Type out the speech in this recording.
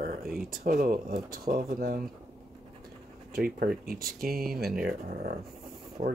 A total of 12 of them, 3 per each game, and there are 4